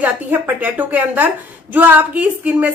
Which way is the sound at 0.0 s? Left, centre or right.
Right.